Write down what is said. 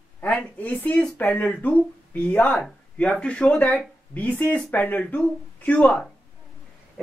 and AC is parallel to PR. You have to show that BC is parallel to QR.